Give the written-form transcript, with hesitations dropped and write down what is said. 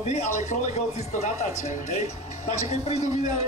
Ale kolegovci si to natáčajú, hej? Takže keď prídu videá.